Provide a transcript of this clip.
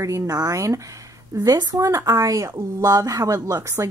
39. This one, I love how it looks. Like,